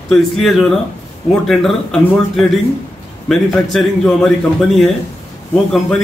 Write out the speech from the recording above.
तो इसलिए जो है ना वो टेंडर अनमोल ट्रेडिंग मैन्युफैक्चरिंग जो हमारी कंपनी है वो कंपनी।